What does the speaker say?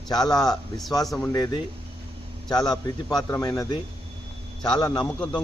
చాలా విశ్వాసం ఉండేది, చాలా ప్రీతిపాత్రమైనది, చాలా నమ్మకంతో.